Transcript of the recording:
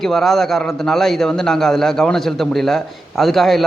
வராத காரணத்தினால இதை வந்து நாங்கள் அதில் கவனம் செலுத்த முடியல. அதுக்காக.